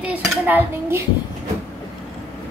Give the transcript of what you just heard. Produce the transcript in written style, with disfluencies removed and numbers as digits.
इसमें डाल देंगे।